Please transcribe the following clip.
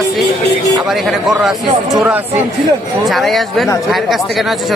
আছে, আবার এখানে গররা আছে, জোড়া আছে। যারাই আসবেন ভাইয়ের কাছ থেকে নেওয়ার চেষ্টা।